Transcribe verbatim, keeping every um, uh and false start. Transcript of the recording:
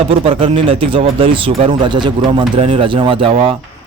प्रकरणी नैतिक जबाबदारी स्वीकारून राज्याच्या गृहमंत्र्यांनी राजीनामा द्यावा.